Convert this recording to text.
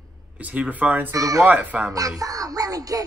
Is he referring to the Wyatt family? That's all well and good.